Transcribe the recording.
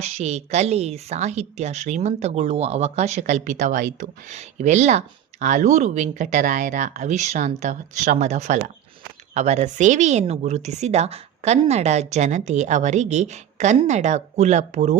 ಭಾಷೆ, ಕಲೆ, ಸಾಹಿತ್ಯ ಶ್ರೀಮಂತಗೊಳ್ಳುವ ಅವಕಾಶ ಕಲ್ಪಿತವಾಯಿತು. ಇವೆಲ್ಲ ಆಲೂರು ವೆಂಕಟರಾಯರ ಅವಿಶ್ರಾಂತ ಶ್ರಮದ ಫಲ. ಅವರ ಸೇವೆಯನ್ನು ಗುರುತಿಸಿದ ಕನ್ನಡ ಜನತೆ ಅವರಿಗೆ ಕನ್ನಡ ಕುಲ.